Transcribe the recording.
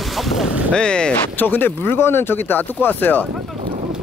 네, 저 근데 물건은 저기 놔두고 왔어요.